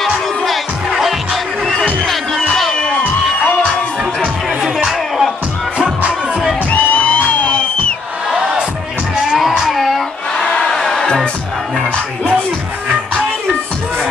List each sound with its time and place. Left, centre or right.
0.0 s music: centre
2.0 s music: centre
4.8 s music: centre
5.8 s music: right
6.7 s music: left
9.6 s a sound: centre
10.4 s crowd: centre